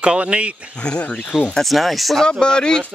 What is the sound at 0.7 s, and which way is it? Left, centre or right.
Speech, left.